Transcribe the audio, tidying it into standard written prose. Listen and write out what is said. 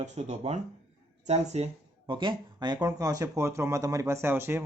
લખશો તો પણ ચાલશે. ઓકે, અહીંયા કોણ કોણ આવશે? ફોર્થ રોમાં તમારી પાસે આવશે.